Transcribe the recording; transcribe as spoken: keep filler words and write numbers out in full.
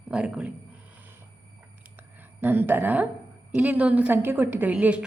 ಬರ್ಕೊಳ್ಳಿ. ನಂತರ ಇಲ್ಲಿಂದ ಒಂದು ಸಂಖ್ಯೆ ಕೊಟ್ಟಿದ್ದೇವೆ. ಇಲ್ಲಿ ಎಷ್ಟು?